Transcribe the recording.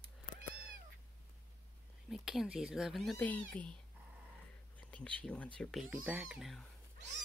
Mackenzie's loving the baby. I think she wants her baby back now.